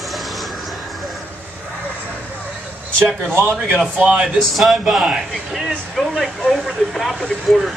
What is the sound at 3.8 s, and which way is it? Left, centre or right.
Speech, right.